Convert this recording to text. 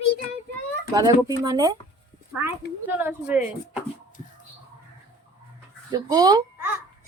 বাঁধাকপি মানে আসবে। টুকু।